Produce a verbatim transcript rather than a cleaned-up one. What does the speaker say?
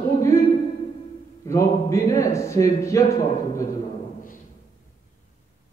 O gün Rabbine sevkiyat vardır diyor Cenab-ı Hak.